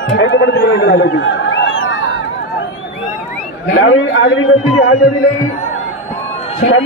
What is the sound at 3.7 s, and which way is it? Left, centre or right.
Speech, left.